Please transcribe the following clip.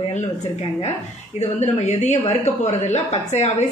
வச்சுருக்காங்க. இது வந்து நம்ம எதையும் வறுக்க போகிறதில்ல, பச்சையாகவே.